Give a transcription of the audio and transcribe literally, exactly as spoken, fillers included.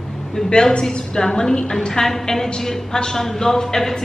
We built it with our money and time, energy, passion, love, everything.